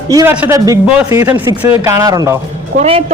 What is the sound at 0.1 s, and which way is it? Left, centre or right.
A woman's voice, centre.